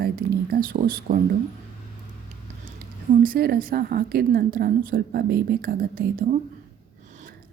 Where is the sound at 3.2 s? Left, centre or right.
Right.